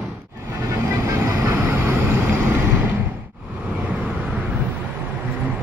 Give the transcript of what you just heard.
(no speech)